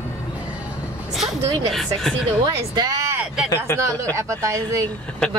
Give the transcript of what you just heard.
Stop doing that sexy look. What is that? That does not look appetizing.